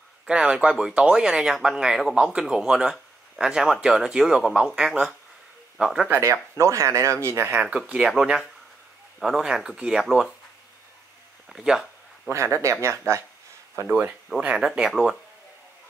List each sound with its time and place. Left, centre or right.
0.3 s speech: centre
6.1 s speech: right
7.5 s speech: centre
9.2 s speech: centre
11.4 s speech: centre
12.3 s speech: right
13.8 s speech: right
14.9 s speech: centre